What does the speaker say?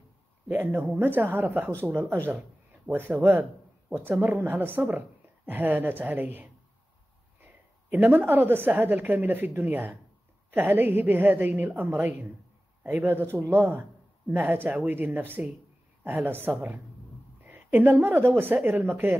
لأنه متى عرف حصول الأجر والثواب والتمرن على الصبر هانت عليه. إن من أراد السعادة الكاملة في الدنيا فعليه بهذين الأمرين: عبادة الله مع تعويد النفس على الصبر. إن المرض وسائر المكاره.